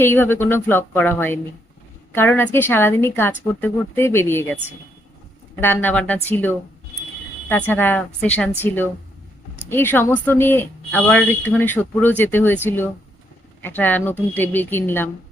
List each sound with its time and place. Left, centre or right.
0.0 s speech: centre
7.7 s speech: centre